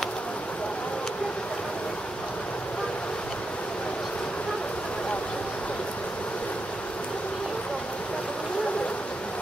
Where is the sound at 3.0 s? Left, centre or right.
Left.